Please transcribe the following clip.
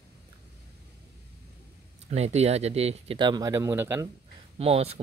Nah itu ya, jadi kita ada menggunakan mouse.